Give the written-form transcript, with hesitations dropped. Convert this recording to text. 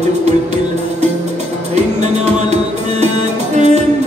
وقلت لها إن أنا والآن.